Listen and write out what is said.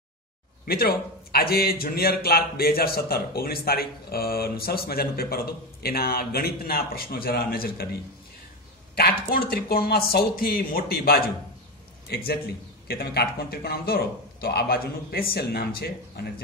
મિત્રો, આજે junior clerk 2017 19 તારીખ નું સરસ મજાનું પેપર હતું. એના ગણિતના પ્રશ્નો જરા નજર કરીએ. કાટકોણ ત્રિકોણમાં સૌથી મોટી બાજુ, એક્ઝેક્ટલી કે તમે કાટકોણ ત્રિકોણ આમ દોરો તો આ બાજુનું સ્પેશિયલ નામ છે અને.